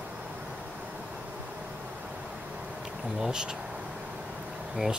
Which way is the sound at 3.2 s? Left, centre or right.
Centre.